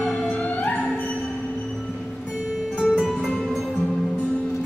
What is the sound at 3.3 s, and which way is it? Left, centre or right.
Music, centre.